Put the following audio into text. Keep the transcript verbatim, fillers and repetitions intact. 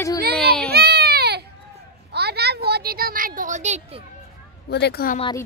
झूलने। और वो देखो हमारी। वो देखो हमारी।